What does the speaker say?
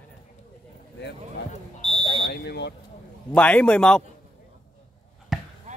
7-11. 7-11.